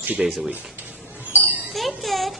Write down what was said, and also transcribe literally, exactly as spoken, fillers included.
Two days a week. They're good.